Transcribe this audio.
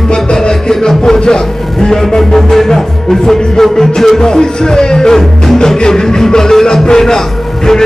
Pantana que me apoya, mi alma en Momena, el sonido me llena. Ey, puta que vivir vale la pena. Viene.